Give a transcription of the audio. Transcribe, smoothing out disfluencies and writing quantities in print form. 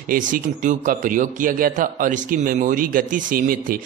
AC tube का प्रयोग किया गया था और इसकी मेमोरी गति सीमित थी।